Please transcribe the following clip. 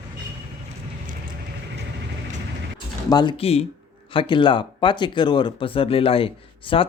भालकी हा किल्ला 5 एकरवर पसरलेला आहे. 7.